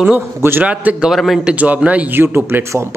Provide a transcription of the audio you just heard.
Gujarat government જોબના YouTube platform.